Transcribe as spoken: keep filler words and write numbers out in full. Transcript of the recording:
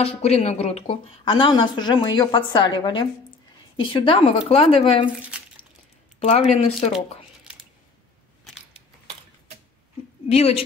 Нашу куриную грудку. Она у нас уже, мы ее подсаливали. И сюда мы выкладываем плавленый сырок. Вилочкой.